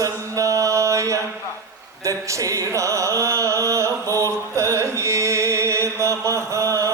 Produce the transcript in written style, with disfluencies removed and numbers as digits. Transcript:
സന്നായ ദക്ഷിണാമൂർത്തയേ നമഃ.